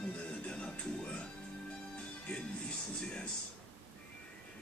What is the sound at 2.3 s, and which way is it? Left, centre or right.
Speech, left.